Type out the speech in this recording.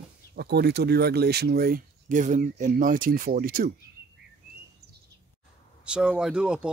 according to the regulation way given in 1942. So I do apologize.